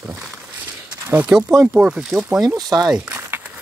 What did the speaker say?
Então aqui eu ponho porco, aqui eu ponho e não sai.